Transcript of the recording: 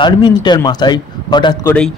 4 মিনিটের মাথায় হঠাৎ করেই।